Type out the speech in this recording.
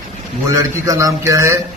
वो लड़की का नाम क्या है?